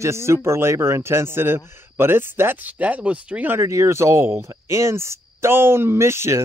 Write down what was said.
Just super labor intensive. Yeah. But that was 300 years old in Stone Mission.